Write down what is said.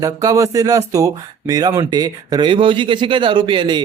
धक्का बसलेला असतो. मीरा म्हणते, रवी भाऊजी कसे काय दारू प्यायले?